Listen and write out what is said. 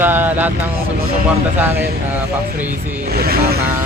Sa lahat ng sumusuporta sa akin, Fox Racing, kila Mama,